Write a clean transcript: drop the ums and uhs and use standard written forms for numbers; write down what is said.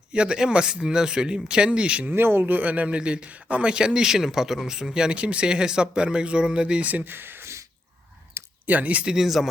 Ya da en basitinden söyleyeyim. Kendi işin ne olduğu önemli değil. Ama kendi işinin patronusun. Yani kimseye hesap vermek zorunda değilsin. Yani istediğin zaman.